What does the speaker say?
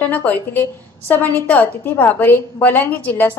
କରିଥିଲେ। ସମ୍ମାନିତ ଅତିଥି ଭାବରେ ବଲାଙ୍ଗୀର ଜିଲ୍ଲା।